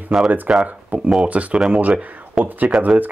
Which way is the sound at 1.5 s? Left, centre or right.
Right.